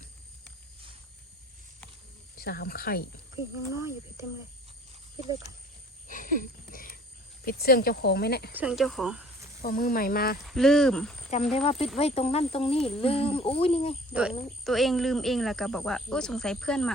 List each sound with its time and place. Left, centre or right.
2.4 s speech: left
3.8 s speech: centre
6.1 s a sound: left
7.4 s speech: left
8.5 s speech: centre
9.6 s speech: left
10.4 s speech: centre
11.5 s speech: left
14.1 s speech: centre